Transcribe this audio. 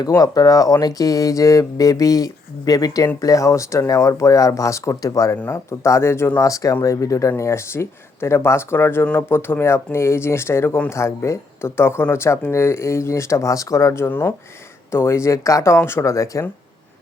আপনারা অনেকেই এই যে baby baby tent play হাউসটা নেওয়ার পরে আর ভাঁজ করতে পারেন না, তো তাদের জন্য আজকে আমরা এই ভিডিওটা নিয়ে আসছি। তো এটা ভাঁজ করার জন্য প্রথমে আপনি এই জিনিসটা এরকম থাকবে, তো তখন হচ্ছে আপনি এই জিনিসটা ভাঁজ করার জন্য তো এই যে কাটা অংশটা দেখেন,